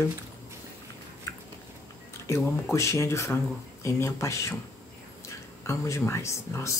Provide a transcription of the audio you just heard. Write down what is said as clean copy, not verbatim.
Eu amo coxinha de frango, é minha paixão. Amo demais, nossa.